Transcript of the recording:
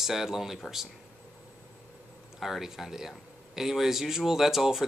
Sad, lonely person. I already kinda am. Anyway, as usual, that's all for